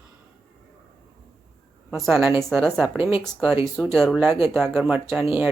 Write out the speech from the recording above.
મસાલાને સરસ આપણે મિક્સ કરીશું. જરૂર લાગે તો આગળ મરચાંની એડ.